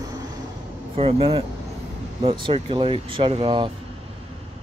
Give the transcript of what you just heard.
For a minute, let it circulate, shut it off.